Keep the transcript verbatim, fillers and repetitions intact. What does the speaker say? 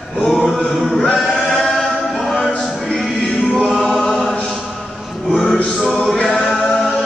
O'er the ramparts we watched were so gallantly.